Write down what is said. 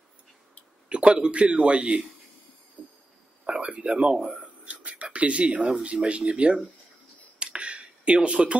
De quadrupler le loyer. Alors évidemment, ça ne me fait pas plaisir, hein, vous imaginez bien. Et on se retrouve.